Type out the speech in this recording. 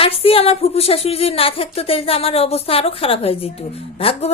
আসছি, আমার ফুপু শাশুড়ি যদি না থাকতো তাহলে তো আমার অবস্থা আরো খারাপ হয়ে যেত। ভাগ্য।